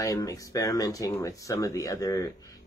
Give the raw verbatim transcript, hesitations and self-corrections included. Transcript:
I'm experimenting with some of the other